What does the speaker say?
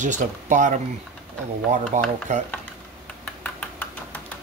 Just a bottom of a water bottle cut.